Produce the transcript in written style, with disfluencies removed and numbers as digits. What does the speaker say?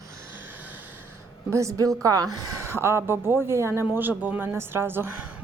Без білка. А бобові я не можу, бо в мене сразу.